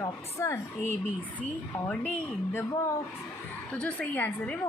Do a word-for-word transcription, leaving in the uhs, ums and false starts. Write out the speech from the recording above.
Option A, B, C or D in the box. तो जो सही आंसर है वो।